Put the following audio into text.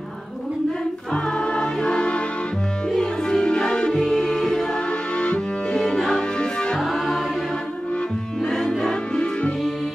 און דעם פֿײַער, מיר זינגען לידער, די נאַכט איז טײַער, מען ווערט ניט.